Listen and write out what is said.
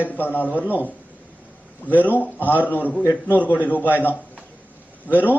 2014 வரலும் வெறும் 600 800 கோடி ரூபாய் தான். வெறும்.